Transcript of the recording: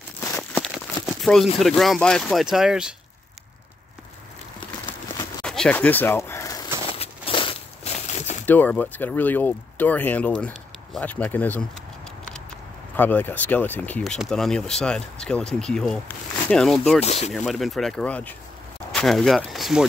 Frozen to the ground bias ply tires. Check this out. It's a door, but it's got a really old door handle and latch mechanism. Probably like a skeleton key or something on the other side. Skeleton keyhole. Yeah, an old door just sitting here. Might have been for that garage. All right, we got some more.